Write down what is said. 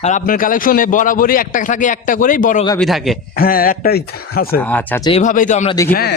আর আপনার কালেকশনে বরাবরই একটা থাকে, একটা করেই বড় গাভী থাকে। হ্যাঁ, একটাই আছে। আচ্ছা আচ্ছা, এভাবেই তো আমরা দেখি। হ্যাঁ।